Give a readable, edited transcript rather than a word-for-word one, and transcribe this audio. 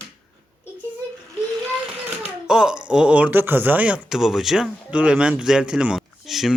İkisi biraz da O orada kaza yaptı babacığım. Dur hemen düzeltelim onu. Şimdi.